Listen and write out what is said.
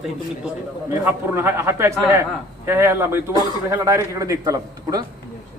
इथून निघतो. म्हणजे हा पूर्ण हा पॅच ह्याला म्हणजे तुम्हाला तिकडे ह्याला डायरेक्ट इकडे निघताला कुठं?